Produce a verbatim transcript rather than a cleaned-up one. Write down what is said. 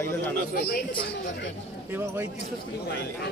जाणार.